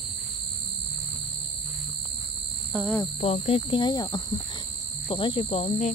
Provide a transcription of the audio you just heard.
Bỏ cái thế vậy, bỏ chỉ bỏ mẹ.